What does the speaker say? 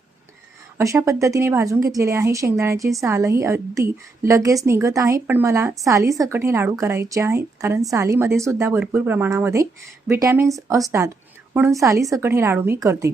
अशा पद्धतीने भाजून घेतलेले आहे. शेंगदाण्याची सालही अगदी लगेच निघत आहे, पण मला सालीसकट हे लाडू करायचे आहे, कारण सालीमध्ये सुद्धा भरपूर प्रमाणामध्ये विटॅमिन्स असतात, म्हणून सालीसकट हे लाडू मी करते.